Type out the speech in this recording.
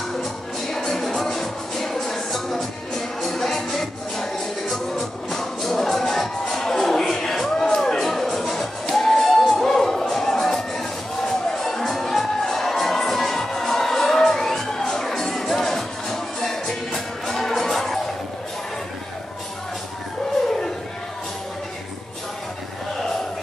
Oh, he ain't answering what you did.